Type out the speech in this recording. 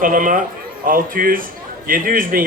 Ortalama 600-700 bin.